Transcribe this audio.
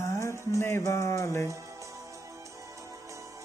Carnevale.